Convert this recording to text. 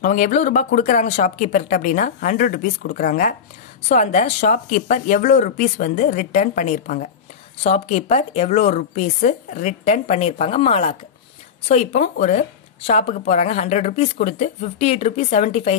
அவங்க எவ்வளோ ரூபாய் கொடுக்குறாங்க ஷாப் கீப்பர்கிட்ட அப்படின்னா 100 ருபீஸ் கொடுக்குறாங்க. ஸோ அந்த ஷாப் கீப்பர் எவ்வளோ ருபீஸ் வந்து ரிட்டர்ன் பண்ணியிருப்பாங்க? ஷாப் கீப்பர் எவ்வளோ ருபீஸு ரிட்டர்ன் பண்ணியிருப்பாங்க மாலாக்கு? ஸோ இப்போ ஒரு ஷாப்புக்கு போகிறாங்க, 100 ருபீஸ் கொடுத்து 58 rupees 75.